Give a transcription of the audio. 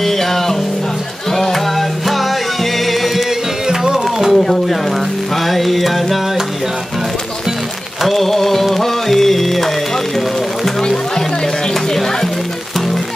要这样吗？